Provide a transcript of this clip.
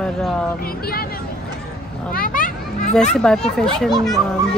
और वैसे by profession.